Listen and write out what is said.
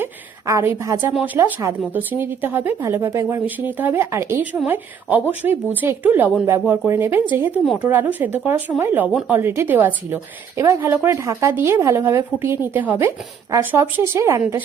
আর ওই ভাজা মশলা স্বাদ মতো চিনি দিতে হবে, ভালোভাবে একবার মিশিয়ে নিতে হবে। আর এই সময় অবশ্যই বুঝে একটু লবণ ব্যবহার করে নেবেন, যেহেতু মটর আলু সেদ্ধ করার সময় লবণ অলরেডি দেওয়া ছিল। এবার ভালো করে ঢাকা দিয়ে ভালোভাবে ফুটিয়ে নিতে হবে। আর সবশেষে রান্নাটা